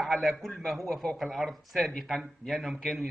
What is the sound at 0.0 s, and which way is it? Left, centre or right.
Speech, centre.